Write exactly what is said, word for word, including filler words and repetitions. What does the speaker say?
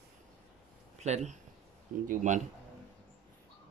ផ្លែតយូរបាន។